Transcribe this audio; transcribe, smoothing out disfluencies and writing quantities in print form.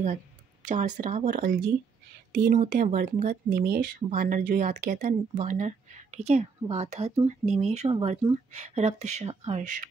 चार स्राव और अलजी। 3 होते हैं वर्तमगत, निमेष, वानर जो याद किया था वानर, ठीक है, वातहत्म, निमेष और वर्तम रक्त अर्श।